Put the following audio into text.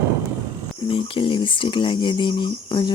মেয়েকে লিপস্টিক লাগিয়ে দিইনি, ওই।